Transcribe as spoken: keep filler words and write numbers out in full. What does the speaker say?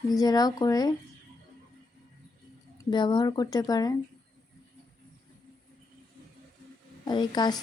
নিজেরাও করে ব্যবহার করতে পারেন। আর এই কাঁচি।